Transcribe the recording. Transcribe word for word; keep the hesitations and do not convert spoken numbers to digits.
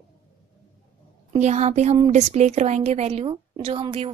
यहाँ पे हम डिस्प्ले करवाएंगे वैल्यू जो हम व्यू।